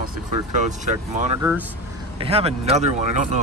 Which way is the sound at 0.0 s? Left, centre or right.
Right.